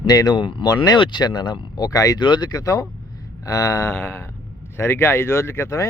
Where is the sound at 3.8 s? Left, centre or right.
Left.